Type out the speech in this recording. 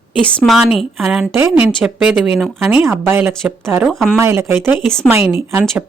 ఇస్మాని అని అంటే నేను చెప్పేది విను అని అబ్బాయిలకు చెప్తారు. అమ్మాయిలకైతే ఇస్మైని అని చెప్తారు.